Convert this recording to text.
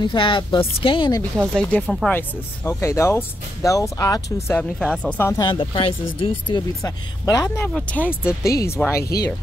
But scan it because they different prices. Okay, those are $2.75. So sometimes the prices do still be the same. But I never tasted these right here.